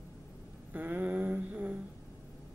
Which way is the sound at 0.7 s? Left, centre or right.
Right.